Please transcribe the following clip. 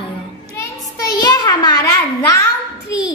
Friends, तो ये हमारा राउंड 3।